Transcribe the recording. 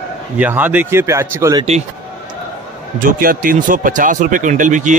यहाँ देखिए प्याज की क्वालिटी जो कि आज 350 रुपये क्विंटल बिकी।